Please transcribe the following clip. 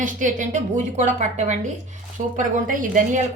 Next ఏంటంటే బూజు కూడా పట్టవండి, సూపర్గా ఉంటాయి. ఈ ధనియాలు.